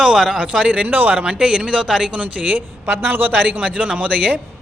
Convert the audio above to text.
రెండో వారం అంటే 8వ తారీఖు నుంచి 14వ తారీఖు మధ్యలో నమోదయ్యే.